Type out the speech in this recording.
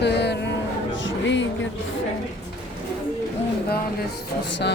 Schwiegersohn und alles zusammen.